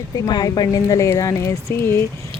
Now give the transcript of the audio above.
అయితే కాయ పండిందా లేదా అనేసి.